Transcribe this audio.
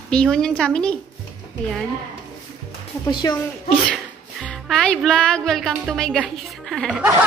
Bihon yan sa amin eh. Ayan. Tapos yung... Hi vlog! Welcome to my guys.